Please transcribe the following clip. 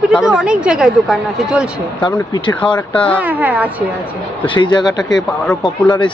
পিঠে তো অনেক জায়গায় দোকান আছে, চলছে। তার মানে পিঠে খাওয়ার একটা হ্যাঁ হ্যাঁ, আছে আছে। তো সেই জায়গাটাকে আরো পপুলারাইজ।